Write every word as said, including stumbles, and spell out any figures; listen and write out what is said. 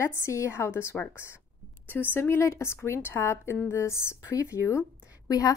Let's see how this works. To simulate a screen tab in this preview, we have